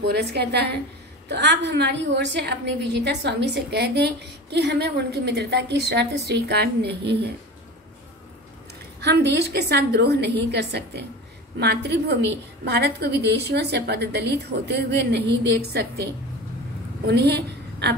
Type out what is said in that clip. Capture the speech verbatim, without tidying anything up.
Porous कहता है, तो आप हमारी ओर से अपने विजेता स्वामी से कह दें कि हमें उनकी मित्रता की शर्त स्वीकार नहीं है। हम देश के साथ द्रोह नहीं कर सकते। मातृभूमि भारत को विदेशियों से पददलित होते हुए नहीं देख सकते। उन्हें।